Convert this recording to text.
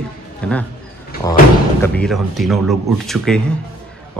है ना। और कबीर, हम तीनों लोग उठ चुके हैं।